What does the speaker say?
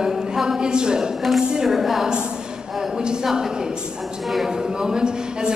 help Israel consider us, which is not the case up to here for the moment, as a